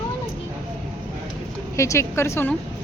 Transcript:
हे चेक कर सोनू.